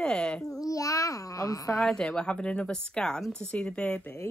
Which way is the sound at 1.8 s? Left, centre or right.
Centre.